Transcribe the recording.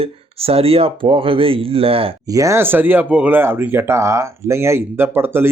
சரியாக போகவே இல்லை. ஏன் சரியாக போகலை அப்படின்னு கேட்டால், இல்லைங்க, இந்த படத்துலையும்.